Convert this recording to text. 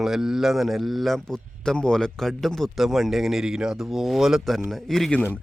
എല്ലാം തന്നെ എല്ലാം പുത്തൻ പോലെ കടും പുത്തൻ വണ്ടി എങ്ങനെ ഇരിക്കുന്നു അതുപോലെ തന്നെ ഇരിക്കുന്നുണ്ട്.